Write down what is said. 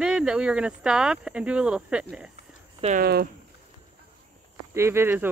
That we were going to stop and do a little fitness. So David is